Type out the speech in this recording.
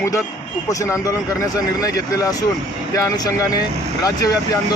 मुदत उपोषण आंदोलन करण्याचा निर्णय घेतलेला असून त्या अनुषंगाने राज्यव्यापी आंदोलन.